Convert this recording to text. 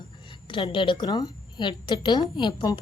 Thread எடுக்கிறோம். எடுத்துட்டு எப்பவும்.